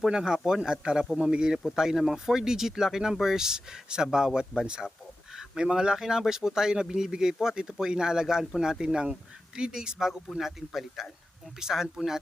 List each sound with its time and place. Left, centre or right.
0.0 s speech: centre
10.7 s speech: centre